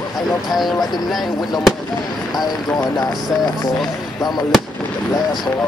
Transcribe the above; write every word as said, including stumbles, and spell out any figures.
Ain't no pain like the name with no money. I ain't going outside for it. Mama living with the last whore.